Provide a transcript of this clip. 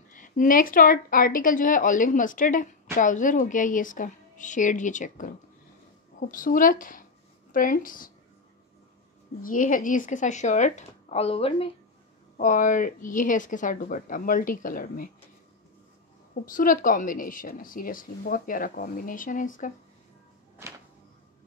Next article जो है olive mustard है, ट्राउज़र हो गया ये इसका शेड, ये चेक करो, खूबसूरत प्रिंट्स। ये है जी इसके साथ shirt all over में, और ये है इसके साथ दुपट्टा मल्टी कलर में। खूबसूरत कॉम्बिनेशन है, सीरियसली बहुत प्यारा कॉम्बिनेशन है इसका।